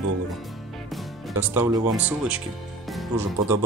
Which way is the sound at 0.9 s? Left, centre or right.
Centre.